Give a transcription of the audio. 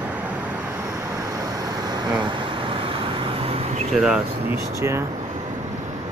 O. Jeszcze raz liście.